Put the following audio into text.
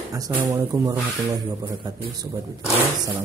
Assalamualaikum warahmatullahi wabarakatuh, Sobat Bediler. Salam.